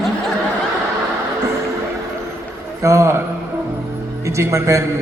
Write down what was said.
ก็ จริงๆมันเป็น